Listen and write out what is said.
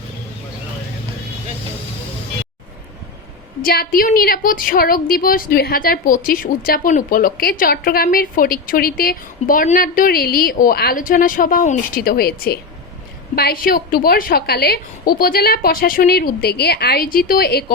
জাতীয় নিরাপদ সড়ক দিবস 2025 উদযাপন উপলক্ষে চট্টগ্রামের ফটিকছড়িতে বর্ণাঢ্য র্যালি ও আলোচনা সভা অনুষ্ঠিত হয়েছে। 22শে অক্টোবর সকালে উপজেলা প্রশাসনের উদ্যোগে আয়োজিত এ।